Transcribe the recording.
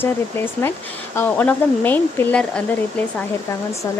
Replacement, one of the main pillar வந்து replace ஆகியிருக்காங்கன்னு சொல்லலாம்.